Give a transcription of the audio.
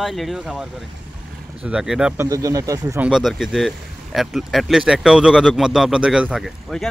লেডিও খাবার করে। আচ্ছা যাক, এটা আপনাদের জন্য একটা সুসংবাদ আর কি, যে অ্যাটলিস্ট একটাও যোগাযোগ মাধ্যম আপনাদের কাছে থাকে। ওইখানে।